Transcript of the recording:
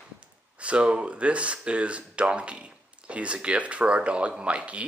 So this is Donkey. He's a gift for our dog Mikey.